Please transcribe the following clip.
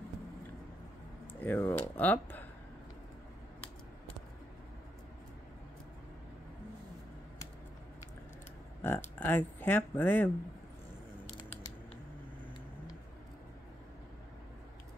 Arrow up. I can't believe.